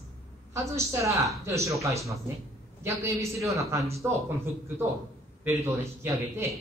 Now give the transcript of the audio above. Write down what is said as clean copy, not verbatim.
外したら、じゃあ後ろ返しますね。逆エビするような感じと、このフックとベルトをね、引き上げて。